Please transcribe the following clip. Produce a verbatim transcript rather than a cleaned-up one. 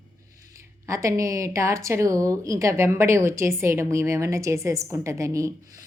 అతన్ని టార్చరు ఇంకా వెంబడే వచ్చేసేయడము, ఈమెమన్నా చేసేసుకుంటుందని.